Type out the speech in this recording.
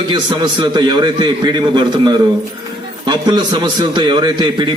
సమస్యలతో ఎవరైతే పీడింపబడుతున్నారో, అప్పుల సమస్యలతో ఎవరైతే